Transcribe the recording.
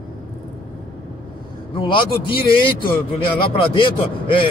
No lado direito, lá para dentro,